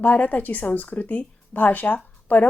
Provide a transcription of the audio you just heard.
भारताची संस्कृती, भाषा,